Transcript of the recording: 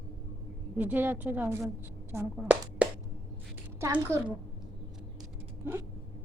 ভিজে যাচ্ছ, যাও এবার চান করো। চান করবো।